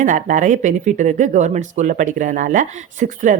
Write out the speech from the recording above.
நிறைய பெனிஃபிட் இருக்குது கவர்மெண்ட் ஸ்கூலில் படிக்கிறதுனால. சிக்ஸ்த்தில்.